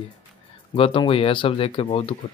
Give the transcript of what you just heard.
है। गौतम को यह सब देख के बहुत दुख होता।